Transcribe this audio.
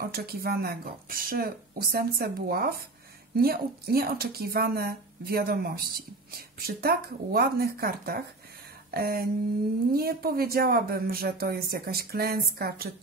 Nieoczekiwanego. Przy ósemce buław nieoczekiwane wiadomości. Przy tak ładnych kartach nie powiedziałabym, że to jest jakaś klęska czy